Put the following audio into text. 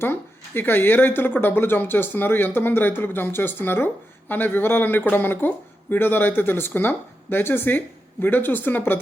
ఇక ఏ రైతులకు డబ్బులు జమ చేస్తున్నారు, ఎంతమంది రైతులకు జమ చేస్తున్నారు అనే వివరాలన్నీ కూడా మనకు వీడియో ద్వారా అయితే తెలుసుకుందాం. దయచేసి వీడియో చూస్తున్న ప్రతి